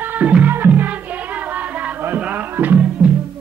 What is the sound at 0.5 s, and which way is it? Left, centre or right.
Music, right.